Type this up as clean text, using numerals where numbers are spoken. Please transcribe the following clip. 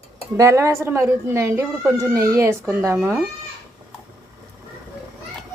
బెల్లం ఎసరు మరుగుతుందండి. ఇప్పుడు కొంచెం నెయ్యి వేసుకుందాము.